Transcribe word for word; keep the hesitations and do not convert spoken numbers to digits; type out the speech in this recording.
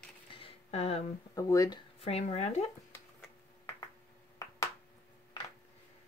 Um, a wood frame around it.